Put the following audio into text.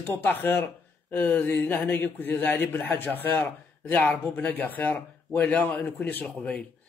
Ṭuṭ axir, di nahna akk d Ɛli Belḥaǧ axir, d Iɛerbuben-agi axir, wala nekkni s Leqbayel.